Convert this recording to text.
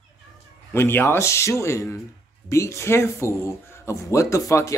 When y'all shooting, be careful of what the fuck